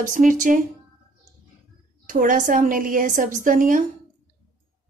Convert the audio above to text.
सब्ज़ मिर्चें, थोड़ा सा हमने लिया है सब्ज़ धनिया।